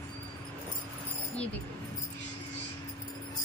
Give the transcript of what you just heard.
ये देखिए।